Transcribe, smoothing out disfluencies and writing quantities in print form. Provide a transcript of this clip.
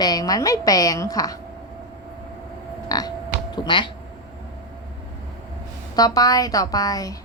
ลงมันไม่แปลงค่ะ อ่ะ ถูกไหม ต่อไป ต่อไป